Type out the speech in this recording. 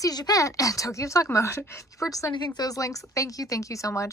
CDJapan, and Tokyo Otaku Mode. If you purchase anything through those links, thank you so much.